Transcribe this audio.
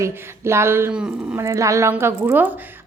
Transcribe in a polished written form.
লাল মানে লাল লঙ্কা গুঁড়ো।